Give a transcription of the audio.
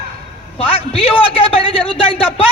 PoK పైన జరుగుతాయి తప్ప.